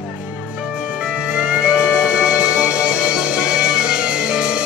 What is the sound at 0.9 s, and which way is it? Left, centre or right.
Music, right.